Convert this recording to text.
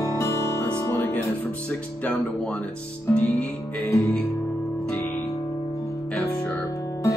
That's one again. It's from 6 down to 1. It's D, A, D, F sharp,